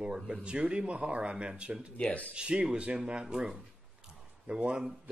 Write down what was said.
Lord. But Judy Mahar, I mentioned. Yes. She was in that room. The one